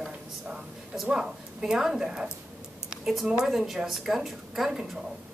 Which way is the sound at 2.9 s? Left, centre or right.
Centre.